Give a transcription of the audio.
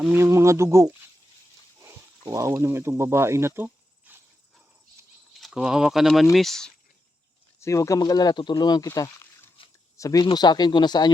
Yung mga dugo. Kawawa naman itong babae na to. Kawawa ka naman, miss. Sige, huwag kang mag-alala. Tutulungan kita. Sabihin mo sa akin kung nasaan.